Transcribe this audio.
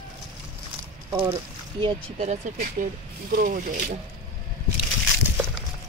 और ये अच्छी तरह से फिर पेड़ ग्रो हो जाएगा।